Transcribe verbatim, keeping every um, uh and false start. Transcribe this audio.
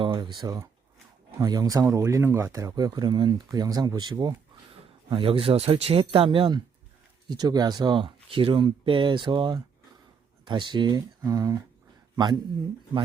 여기서 어, 영상으로 올리는 것 같더라고요. 그러면 그 영상 보시고 어, 여기서 설치했다면 이쪽에 와서 기름 빼서 다시 어, 만,